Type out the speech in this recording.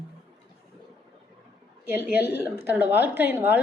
தன்னோட வாழ்க்கையின்.